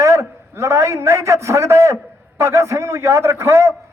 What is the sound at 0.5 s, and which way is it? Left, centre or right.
A man's voice, right.